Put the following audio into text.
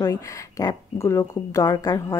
ক্যাপগুলো খুব দরকার হয়।